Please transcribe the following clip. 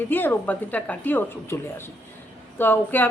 দিয়ে রোববার দিনটা কাটিয়ে ও চলে আসে। তো ওকে।